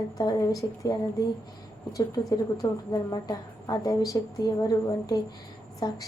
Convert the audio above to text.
దైవశక్తి అనేది చుట్టూ తిరుగుతూ ఉంటుందన్నమాట. ఆ దైవశక్తి ఎవరు అంటే సాక్షి.